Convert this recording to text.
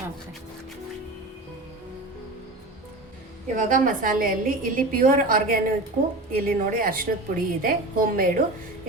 ಇವಾಗ ಮಸಾಲೆಯಲ್ಲಿ ಇಲ್ಲಿ ಪ್ಯೂರ್ ಆರ್ಗ್ಯಾನಿಕ್ಕು, ಇಲ್ಲಿ ನೋಡಿ ಅರ್ಶಿನದ ಪುಡಿ ಇದೆ, ಹೋಮ್ ಮೇಡು.